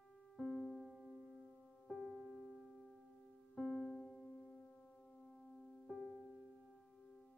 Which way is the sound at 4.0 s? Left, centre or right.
Centre.